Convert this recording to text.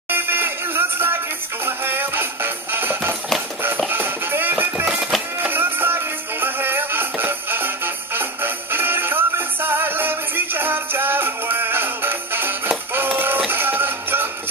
Baby, it looks like it's gonna hail. Baby, baby, it looks like it's gonna hail. You better come inside, let me teach you how to jive and well. Oh, you gotta jump.